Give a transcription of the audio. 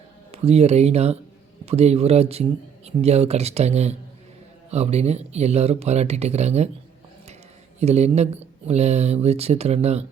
புதிய ரெய்னா, புதிய யுவராஜ் சிங் இந்தியாவுக்கு கிடச்சிட்டாங்க அப்படின்னு எல்லோரும் பாராட்டிகிட்டு இருக்கிறாங்க. இதில் என்ன விசித்திரம்னா.